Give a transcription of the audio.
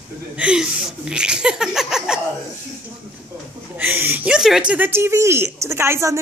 You threw it to the TV, to the guys on the